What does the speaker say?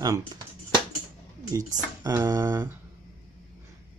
Amp. It's